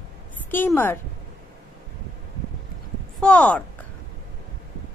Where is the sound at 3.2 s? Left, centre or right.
Centre.